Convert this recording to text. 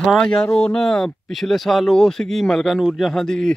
ہاں یار، اوہ نا پچھلے سال اوہ سیگی ملکہ نور جہاں دی۔